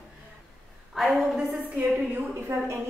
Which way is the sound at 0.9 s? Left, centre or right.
Centre.